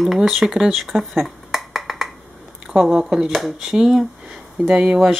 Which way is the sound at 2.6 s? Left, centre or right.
Centre.